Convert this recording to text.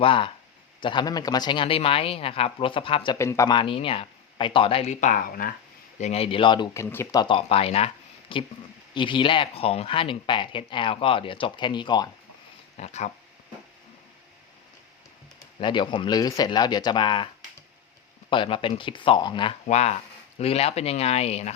ว่าจะทำให้มันกลับมาใช้งานได้ไหมนะครับรถสภาพจะเป็นประมาณนี้เนี่ยไปต่อได้หรือเปล่านะยังไงเดี๋ยวรอดูกันคลิปต่อๆไปนะ คลิป EP แรกของ 518 HL ก็เดี๋ยวจบแค่นี้ก่อน นะครับ แล้วเดี๋ยวผมรื้อเสร็จแล้วเดี๋ยวจะมา เปิดมาเป็นคลิป 2 นะ ว่ารื้อแล้วเป็นยังไงนะ